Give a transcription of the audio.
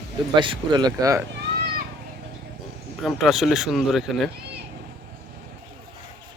বাইশপুর এলাকা, গ্রামটা আসলে সুন্দর এখানে।